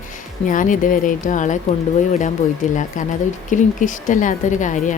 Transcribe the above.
ഞാൻ ഇതുവരെയായിട്ടും ആളെ കൊണ്ടുപോയി വിടാൻ പോയിട്ടില്ല. കാരണം അതൊരിക്കലും എനിക്ക് ഇഷ്ടമല്ലാത്തൊരു കാര്യമാണ്.